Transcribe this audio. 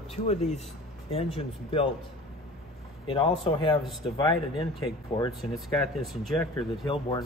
Two of these engines built. It also has divided intake ports, and it's got this injector that Hilborn